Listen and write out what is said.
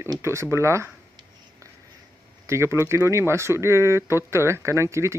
Untuk sebelah 30 kilo ni maksud dia total kanan kiri.